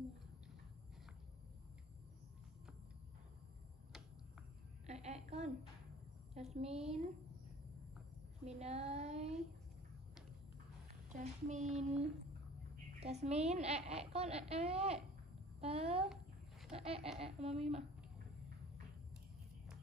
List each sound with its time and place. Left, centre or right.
4.8 s a sound: right
6.5 s a child's voice: centre
8.5 s a child's voice: right
11.1 s a child's voice: right